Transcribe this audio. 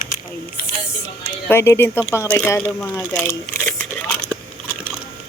Guys. Pwede din tong pangregalo, mga guys.